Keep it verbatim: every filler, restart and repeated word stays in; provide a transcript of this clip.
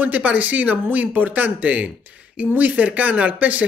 Fuente parisina muy importante y muy cercana al P S.